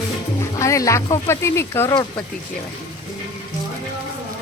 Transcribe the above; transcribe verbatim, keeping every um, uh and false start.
અને લાખોપતિ ની કરોડપતિ કહેવાય.